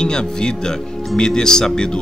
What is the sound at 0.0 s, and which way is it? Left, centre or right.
Speech, centre.